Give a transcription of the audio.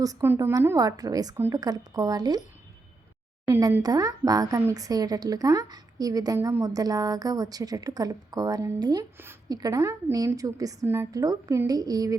చూసుకుంటూ మనం వాటర్ వేసుకుంటూ కలుపుకోవాలి. పిండంతా బాగా మిక్స్ అయ్యేటట్లుగా ఈ విధంగా ముద్దలాగా వచ్చేటట్లు కలుపుకోవాలండి. ఇక్కడ నేను చూపిస్తున్నట్లు పిండి ఈ